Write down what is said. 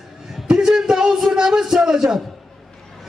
Bizim davul zurnamız çalacak.